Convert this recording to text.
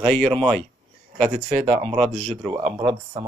غير مي لتتفادى أمراض الجدر وأمراض الثمر.